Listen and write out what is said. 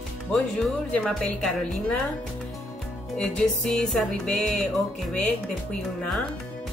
Bonjour, je m'appelle Carolina. Je suis arrivée au Québec depuis un an.